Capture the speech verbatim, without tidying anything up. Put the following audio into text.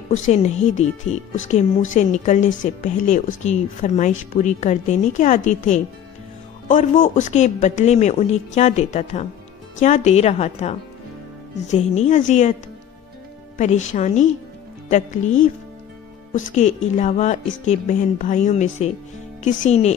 उसे नहीं दी थी। उसके मुंह से निकलने से पहले उसकी फरमाइश पूरी कर देने के आदी थे और वो उसके बदले में उन्हें क्या देता था, क्या दे रहा था? ज़हनी अजियत, परेशानी, तकलीफ। उसके अलावा इसके बहन भाइयों में से किसी ने।